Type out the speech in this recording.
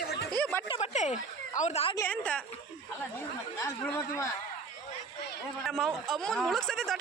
ಏ ಬಟ್ಟೆ ಬಟ್ಟೆ ಅವ್ರದ್ದಾಗ್ಲಿ ಅಂತ. ನಮ್ಮ ಅಮ್ಮನ್ ಮುಳುಗ್ಸದೆ ದೊಡ್ಡ.